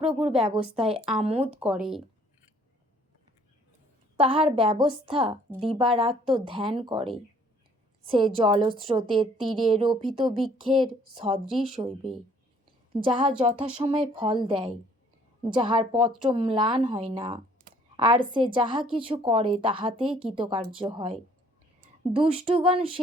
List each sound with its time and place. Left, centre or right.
0.2 s speech: centre
1.5 s speech: centre
4.2 s a woman's voice: centre
9.2 s speech: centre
9.6 s a woman's voice: centre